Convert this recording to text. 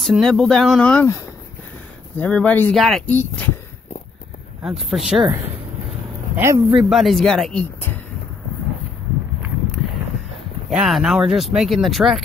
To nibble down on. Everybody's got to eat. That's for sure. Everybody's got to eat. Yeah, now we're just making the trek.